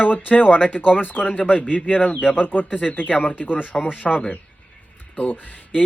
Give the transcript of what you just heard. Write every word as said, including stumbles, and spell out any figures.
হচ্ছে অনেকে কমেন্টস করেন যে ভাই, ভিপিএন আমি ব্যবহার করতেছি, এতে কি আমার কি কোনো সমস্যা হবে? তো এই।